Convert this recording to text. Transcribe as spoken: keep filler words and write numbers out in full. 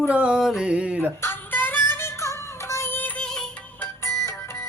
రాలేల. అందరాని కొమ్మ ఇది.